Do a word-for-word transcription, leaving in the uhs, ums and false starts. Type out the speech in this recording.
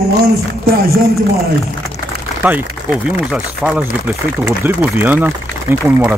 Anos, Trajano de Moraes. Tá aí, ouvimos as falas do prefeito Rodrigo Viana em comemoração.